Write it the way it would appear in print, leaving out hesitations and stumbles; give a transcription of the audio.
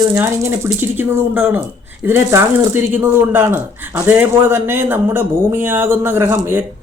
ഞാനിങ്ങനെ പിടിച്ചിരിക്കുന്നത് കൊണ്ടാണ്, ഇതിനെ താങ്ങി നിർത്തിയിരിക്കുന്നത് കൊണ്ടാണ്. അതേപോലെ തന്നെ നമ്മുടെ ഭൂമിയാകുന്ന ഗ്രഹം.